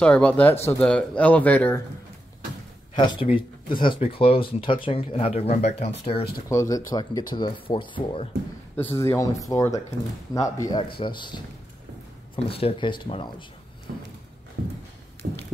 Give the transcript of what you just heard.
Sorry about that. So the elevator has to be, this has to be closed and touching, and I had to run back downstairs to close it so I can get to the fourth floor. This is the only floor that can not be accessed from a staircase to my knowledge.